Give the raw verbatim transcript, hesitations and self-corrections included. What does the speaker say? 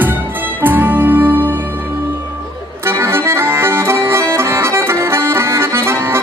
(no speech)